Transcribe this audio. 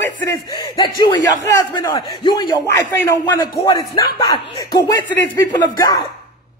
Coincidence that you and your husband or you and your wife ain't on one accord. It's not by coincidence, people of God.